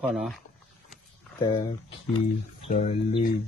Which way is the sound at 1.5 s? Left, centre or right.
Centre.